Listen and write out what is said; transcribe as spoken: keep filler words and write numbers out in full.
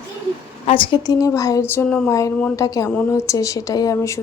আজকের দিনে ভাইয়ের জন্য মায়ের মনটা কেমন হচ্ছে সেটাই আমি।